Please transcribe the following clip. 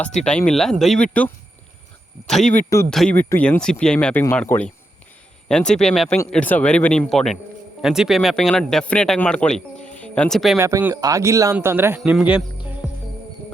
ಜಾಸ್ತಿ ಟೈಮ್ ಇಲ್ಲ. ದಯವಿಟ್ಟು, ದಯವಿಟ್ಟು, ದಯವಿಟ್ಟು NCPI mapping ಮಾಡ್ಕೊಳ್ಳಿ. NCPI mapping, it's a very very important. NCPI ಮ್ಯಾಪಿಂಗನ್ನು ಡೆಫಿನೆಟಾಗಿ ಮಾಡ್ಕೊಳ್ಳಿ. NCPI mapping ಆಗಿಲ್ಲ ಅಂತಂದರೆ ನಿಮಗೆ.